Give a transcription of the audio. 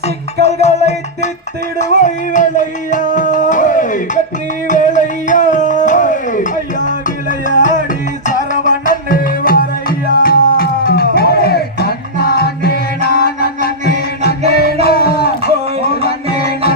சிக்கல்களை தித்திடுவை வேலையா, வெற்றி வேலையா, ஐயா விளையாடி சரவணனே வரையா. தன்னானே நானே நன்னே நா, ஓ நன்னே.